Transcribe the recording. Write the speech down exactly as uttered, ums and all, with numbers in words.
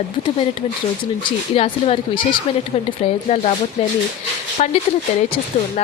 అద్భుతమైనటువంటి రోజు నుంచి ఈ రాశుల వారికి విశేషమైనటువంటి ప్రయోజనాలు రాబోతున్నాయని పండితులు తెలియజేస్తూ ఉన్నారు.